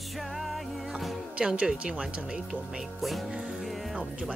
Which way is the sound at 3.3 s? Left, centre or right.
Centre.